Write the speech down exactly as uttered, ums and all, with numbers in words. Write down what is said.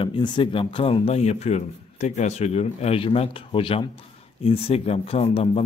Instagram kanalından yapıyorum. Tekrar söylüyorum, Ercüment Hocam Instagram kanalından bana